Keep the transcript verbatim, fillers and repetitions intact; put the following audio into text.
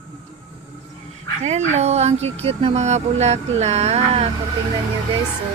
Hello, ang cute-cute na mga bulaklak. Kung tingnan nyo guys, oh.